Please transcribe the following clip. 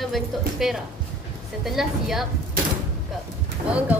Bentuk sfera. Setelah siap, kawan-kawan.